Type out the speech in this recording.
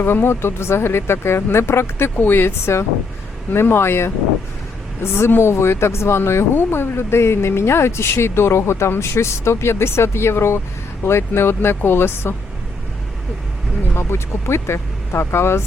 Живемо, тут взагалі таке не практикується, немає зимової так званої гуми в людей, не міняють, і ще й дорого, там щось 150 євро ледь не одне колесо. Ні, мабуть, купити. Так, а.